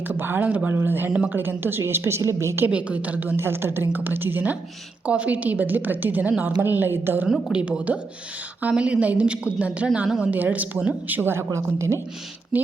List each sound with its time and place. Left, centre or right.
0.1 s a woman's voice: right
0.7 s a woman's voice: right
1.8 s a woman's voice: right
2.6 s a woman's voice: right
3.3 s a woman's voice: right
5.0 s a woman's voice: right
7.5 s speech: centre
7.9 s a woman's voice: right
11.2 s a woman's voice: right
11.5 s speech: right
12.5 s speech: right